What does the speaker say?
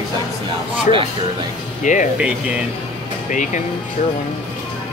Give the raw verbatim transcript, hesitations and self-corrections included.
Like, you know, Sure. Back here, like Yeah. bacon. Bacon, sure, why not?